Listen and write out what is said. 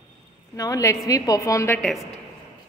Now let's we perform the test.